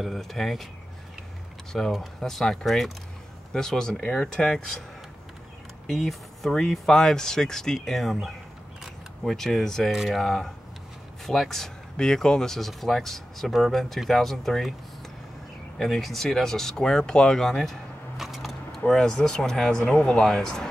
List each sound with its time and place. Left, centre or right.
0.0 s speech: centre
1.7 s speech: centre
5.9 s speech: centre
9.8 s speech: centre
10.2 s speech: centre
15.8 s speech: centre
18.9 s speech: centre